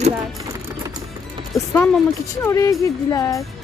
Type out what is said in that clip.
Islanmamak için oraya girdiler.